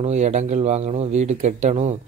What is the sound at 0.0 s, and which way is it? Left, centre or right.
Speech, right.